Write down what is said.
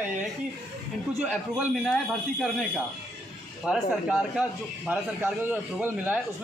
ये है कि इनको जो अप्रूवल मिला है भर्ती करने का, भारत सरकार का जो अप्रूवल मिला है उसमें।